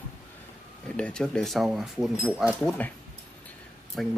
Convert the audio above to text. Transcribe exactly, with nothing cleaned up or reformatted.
Để trước để sau, full bộ Atus này. Bánh.